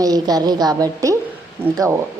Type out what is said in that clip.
ఈ కర్రీ కాబట్టి ఇంకా.